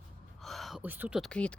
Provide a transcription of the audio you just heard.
Ось тут от квітка.